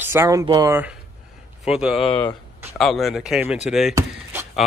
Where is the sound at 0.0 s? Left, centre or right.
Centre.